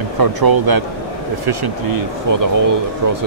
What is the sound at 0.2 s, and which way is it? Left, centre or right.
Speech, right.